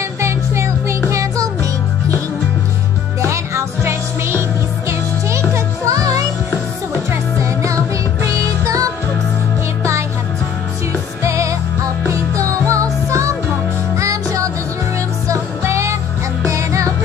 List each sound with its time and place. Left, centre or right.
0.2 s music: right
3.2 s music: right
5.9 s music: right
11.2 s music: right